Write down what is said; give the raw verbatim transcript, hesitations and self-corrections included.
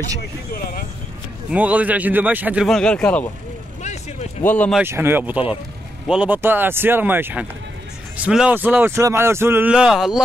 مو قضية عشرين دولار، ما يشحن تليفون غير الكهرباء. ما يصير ما يشحن. والله ما يشحنوا يا أبو طلال، والله بطاقة السيارة ما يشحن. بسم الله والصلاة والسلام على رسول الله. الله.